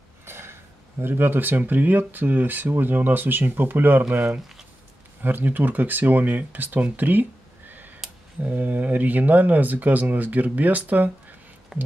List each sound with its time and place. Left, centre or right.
0.2 s a sound: right
1.6 s speech: right
5.2 s speech: right
7.0 s a sound: right
8.4 s speech: right
11.7 s speech: centre